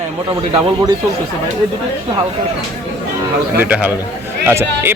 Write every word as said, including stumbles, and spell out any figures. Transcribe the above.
হ্যাঁ, মোটামুটি double body চলতেছে ভাই। এই দুটো একটু হালকা। দুটো হালকা। আচ্ছা, এই।